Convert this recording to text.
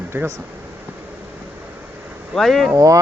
ঠিক আছে।